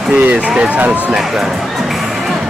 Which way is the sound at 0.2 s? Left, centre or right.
Right.